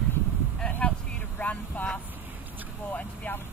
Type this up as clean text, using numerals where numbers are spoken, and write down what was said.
And it helps for you to run fast with the ball and to be able to